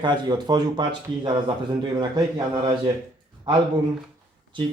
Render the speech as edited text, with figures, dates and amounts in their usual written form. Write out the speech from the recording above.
I otworzył paczki. Zaraz zaprezentujemy naklejki, a na razie album.